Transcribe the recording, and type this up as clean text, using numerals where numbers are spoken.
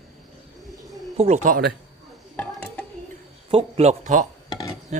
Phúc Lộc Thọ đây. Phúc Lộc Thọ.